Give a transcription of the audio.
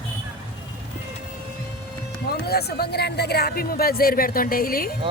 మామూలుగా శుభంగ్రాండ్ దగ్గర happy mobiles దగ్గర పెడతాం డైలీ.